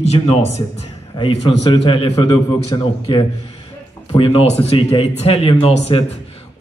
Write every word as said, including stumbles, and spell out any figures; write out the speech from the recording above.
Gymnasiet. Jag är från Södertälje, född och uppvuxen, och på gymnasiet så gick jag i Täljegymnasiet.